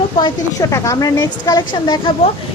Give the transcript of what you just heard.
3500 টাকা। আমরা next collection দেখাবো।